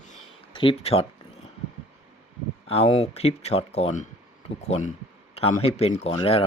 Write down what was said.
คลิป Short เอาคลิป Short ก่อนทุกคนทำให้เป็นก่อนแล้ว